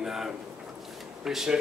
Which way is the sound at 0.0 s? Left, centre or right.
Centre.